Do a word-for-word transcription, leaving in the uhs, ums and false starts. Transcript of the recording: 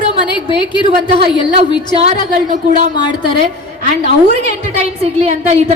ಮನೆಗೆ ಬೇಕಿರುವಂತಹ ಎಲ್ಲ ವಿಚಾರಗಳನ್ನು ಕೂಡ ಮಾಡ್ತಾರೆ. ಅಂಡ್ ಅವ್ರಿಗೆ ಎಂಟರ್ಟೈನ್ ಸಿಗ್ಲಿ ಅಂತ ಈ ತರ.